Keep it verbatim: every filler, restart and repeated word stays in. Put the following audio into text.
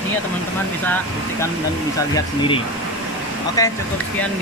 Ini ya teman-teman bisa buktikan dan bisa lihat sendiri. Oke, cukup sekian.